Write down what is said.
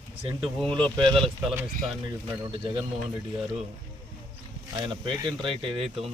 Scent భూమిలో పేదలకు స్థలం ఇస్తా అని చెప్పినటువంటి జగన్మోహన్ రెడ్డి గారు ఆయన పేటెంట్ రైట్ ఏదైతే ఉందో.